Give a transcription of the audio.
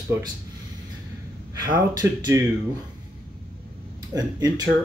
Books, how to do an